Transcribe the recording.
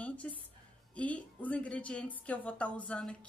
E os ingredientes que eu vou estar usando aqui.